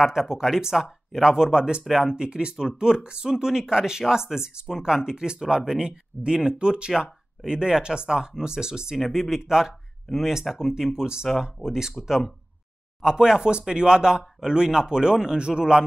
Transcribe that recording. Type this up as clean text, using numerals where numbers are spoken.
Cartea Apocalipsa, era vorba despre anticristul turc. Sunt unii care și astăzi spun că anticristul ar veni din Turcia. Ideea aceasta nu se susține biblic, dar nu este acum timpul să o discutăm. Apoi a fost perioada lui Napoleon, în jurul anului